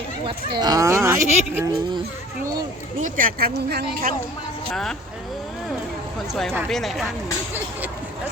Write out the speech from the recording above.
วัด อ๋อ เก๋น้อย อืม รู้จักทั้ง อ๋อคนสวยของพี่ไรอัน.